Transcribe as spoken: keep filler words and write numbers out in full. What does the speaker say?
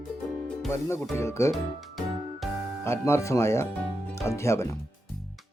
വരുന്ന കുട്ടികൾക്ക് ആത്മാർത്ഥമായ അധ്യാപനം.